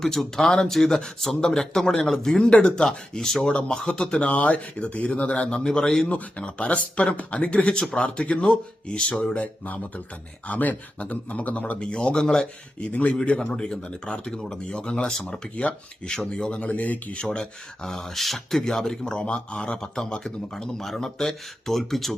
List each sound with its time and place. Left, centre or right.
0.0 s speech: centre
2.5 s speech: left
2.7 s speech: centre
6.1 s speech: left
9.3 s speech: left; by 12.9 s centre
12.9 s speech: left
17.2 s speech: centre